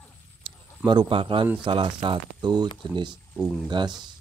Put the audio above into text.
Merupakan salah satu jenis unggas.